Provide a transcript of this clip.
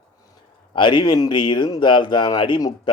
அறிவின்றி இருந்தால்தான் அடிமுட்டாள்.